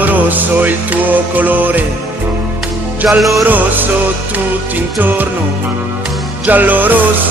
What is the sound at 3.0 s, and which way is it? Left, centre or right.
Music, centre.